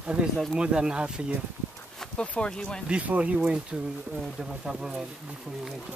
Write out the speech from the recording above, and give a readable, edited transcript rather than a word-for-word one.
At least like more than half a year. Before he went. Before he went to Debre Tabor, before he went to.